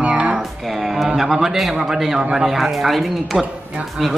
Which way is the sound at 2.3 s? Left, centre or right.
Centre.